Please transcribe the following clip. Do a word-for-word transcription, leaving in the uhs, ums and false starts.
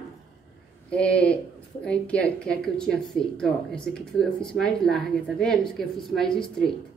É, aí que é, que é que eu tinha feito, ó. Essa aqui eu fiz mais larga, tá vendo? Essa aqui eu fiz mais estreita.